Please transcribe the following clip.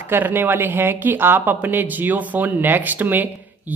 करने वाले हैं कि आप अपने जियो फोन नेक्स्ट में।